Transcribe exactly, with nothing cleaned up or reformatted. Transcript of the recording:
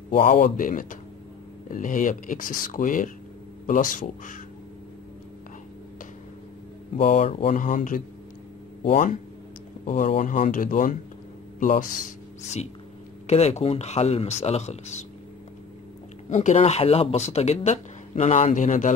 وأعوض بقيمتها اللي هي ب x square plus four power one hundred one over one hundred one plus c. كده يكون حل المسألة خلص. ممكن أنا أحلها ببساطة جدا، إن أنا عندي هنا ده.